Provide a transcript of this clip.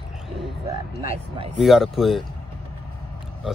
Nice, nice. We gotta put a